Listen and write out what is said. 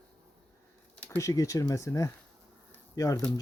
Kışı geçirmesine yardımcı.